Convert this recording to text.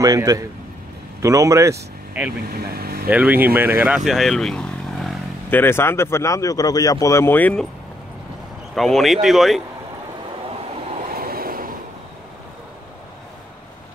¿Tu nombre es? Elvin Jiménez. Elvin Jiménez, gracias, Elvin. Interesante, Fernando, yo creo que ya podemos irnos. Estamos nítido ahí.